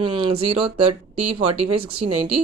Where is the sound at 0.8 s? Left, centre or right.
Right.